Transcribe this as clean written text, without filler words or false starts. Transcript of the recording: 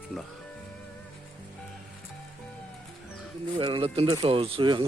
ഉണ്ടോ? ഇതിന്റെ വെള്ളത്തിന്റെ സോഴ്സ്.